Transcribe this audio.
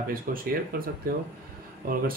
आप इसको शेयर कर सकते हो। और अगर